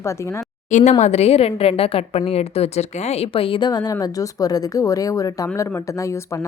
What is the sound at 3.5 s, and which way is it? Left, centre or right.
Speech, left.